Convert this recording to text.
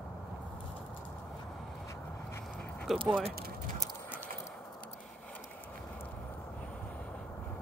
Good boy.